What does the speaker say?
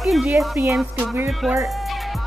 In GSPN Scoop Report.